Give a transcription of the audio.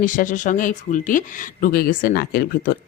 নিঃশ্বাসের সঙ্গে এই ফুলটি ঢুকে গেছে নাকের ভিতর।